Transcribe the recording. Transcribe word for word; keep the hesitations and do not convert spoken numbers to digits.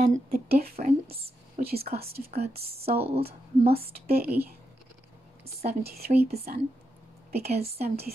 Then the difference, which is cost of goods sold, must be seventy-three percent, because seventy-three